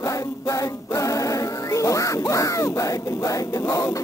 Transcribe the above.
Bang, bang, bang. Wagon, wagon, wagon, wagon.